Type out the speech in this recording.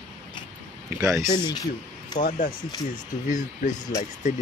Guys. Telling you, for other cities to visit places like Stadium.